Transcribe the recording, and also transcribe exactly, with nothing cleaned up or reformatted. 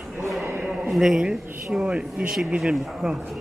내일 시월 이십일일부터.